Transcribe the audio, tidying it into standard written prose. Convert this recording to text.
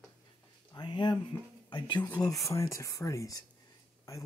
I do love Five Nights at Freddy's. I